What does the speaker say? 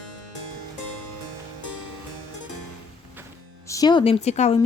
Ще одним цікавим